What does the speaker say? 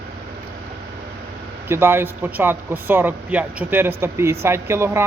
Кидаю спочатку 45, 450 кг.